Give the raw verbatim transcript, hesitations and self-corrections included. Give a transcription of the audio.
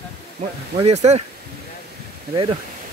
Muy, muy bien usted. Bueno.